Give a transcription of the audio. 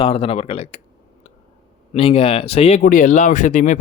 சார்ந்த நபர்களுக்கு நீங்கள் செய்யக்கூடிய எல்லா விஷயத்தையுமே.